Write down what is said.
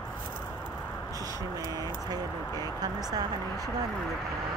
주심에 자연에게 감사하는 시간입니다.